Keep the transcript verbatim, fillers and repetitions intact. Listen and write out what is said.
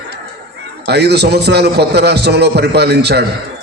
ఐదు సంవత్సరాలు కొత్త రాష్ట్రంలో పరిపాలించాడు.